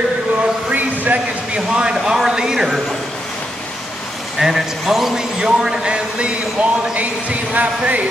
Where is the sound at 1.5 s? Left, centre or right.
Centre.